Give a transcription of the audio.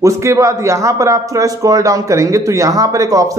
उसके बाद यहाँ पर आप थोड़ा स्क्रॉल डाउन करेंगे तो यहाँ पर एक ऑप्शन